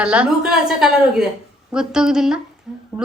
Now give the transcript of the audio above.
ಅಲ್ಲ. Blue colour ಸಹ colour ಹೋಗಿದೆ. ಗೊತ್ತಾಗುದಿಲ್ಲ.